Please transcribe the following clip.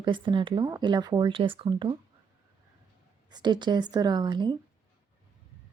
చూపిస్తున్నట్లు ఇలా ఫోల్డ్ చేసుకుంటూ స్టిచ్ చేస్తూ రావాలి.